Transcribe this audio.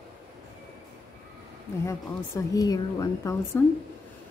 We have also here 1,000.